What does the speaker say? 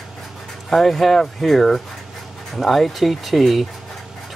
I have here an ITT.